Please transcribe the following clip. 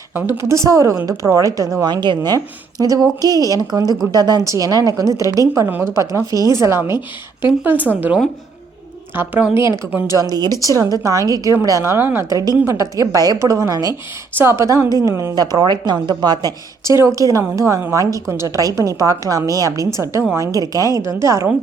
நான் வந்து புதுசாக ஒரு வந்து ப்ராடக்ட் வந்து வாங்கியிருந்தேன். இது ஓகே, எனக்கு வந்து குட்டாக தான் இருந்துச்சு. ஏன்னா எனக்கு வந்து த்ரெட்டிங் பண்ணும்போது பார்த்தீங்கன்னா ஃபேஸ் எல்லாமே பிம்பிள்ஸ் வந்துடும். அப்புறம் வந்து எனக்கு கொஞ்சம் அந்த எரிச்சல் வந்து தாங்கிக்கவே முடியாதனால நான் த்ரெட்டிங் பண்ணுறதுக்கே பயப்படுவேன் நான். ஸோ அப்போ தான் வந்து இந்த ப்ராடக்ட் நான் வந்து பார்த்தேன். சரி ஓகே, இதை நம்ம வந்து வாங்கி கொஞ்சம் ட்ரை பண்ணி பார்க்கலாமே அப்படின்னு சொல்லிட்டு வாங்கியிருக்கேன். இது வந்து அரௌண்ட்.